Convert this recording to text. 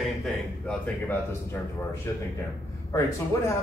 Same thing, thinking about this in terms of our shifting camera. All right, so what happens?